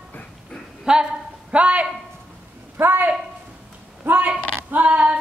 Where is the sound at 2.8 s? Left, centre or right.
Right.